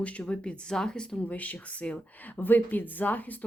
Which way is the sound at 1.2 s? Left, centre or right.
Left.